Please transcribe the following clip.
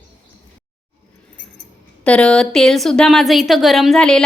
तर तेलसुद्धा माझं इथं गरम झालेलं.